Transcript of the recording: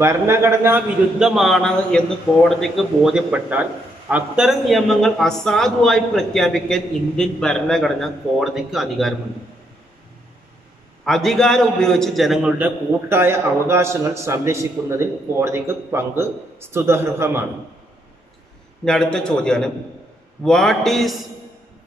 ഭരണഘടനാ വിരുദ്ധമാണ് എന്ന് കോടതിക്ക് ബോധ്യപ്പെട്ടാൽ അത്തരം നിയമങ്ങൾ അസാധുവായി പ്രഖ്യാപിക്കാൻ ഇന്ത്യൻ ഭരണഘടന കോടതിക്ക് അധികാരമുണ്ട്. അധികാരം ഉപയോഗിച്ച് ജനങ്ങളുടെ കൂട്ടായ അവകാശങ്ങൾ സംരക്ഷിക്കുന്നതിൽ കോടതിക്ക് പങ്ക് സ്തുത്യർഹമാണ്. ഇനി അടുത്ത ചോദ്യമാണ്, what is